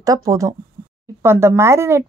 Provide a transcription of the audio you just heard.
போதும். இப்போ அந்த மேரினேட்.